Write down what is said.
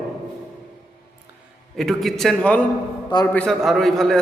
এইটো কিটচেন হল। তাৰপিছত আৰু ইফালে।